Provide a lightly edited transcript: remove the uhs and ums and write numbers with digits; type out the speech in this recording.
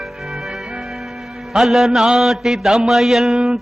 అలనాటి దమయంతి.